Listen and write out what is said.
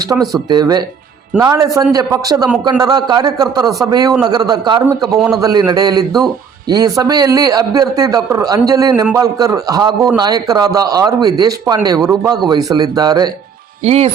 ಶ್ರಮಿಸುತ್ತೇವೆ. ನಾಳೆ ಸಂಜೆ ಪಕ್ಷದ ಮುಖಂಡರ, ಕಾರ್ಯಕರ್ತರ ಸಭೆಯು ನಗರದ ಕಾರ್ಮಿಕ ಭವನದಲ್ಲಿ ನಡೆಯಲಿದ್ದು, ಈ ಸಭೆಯಲ್ಲಿ ಅಭ್ಯರ್ಥಿ ಡಾಕ್ಟರ್ ಅಂಜಲಿ ನಿಂಬಾಳ್ಕರ್ ಹಾಗೂ ನಾಯಕರಾದ ಆರ್.ವಿ. ದೇಶಪಾಂಡೆ ಅವರು ಭಾಗವಹಿಸಲಿದ್ದಾರೆ. ಈ